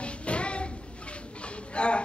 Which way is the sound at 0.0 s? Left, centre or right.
Left.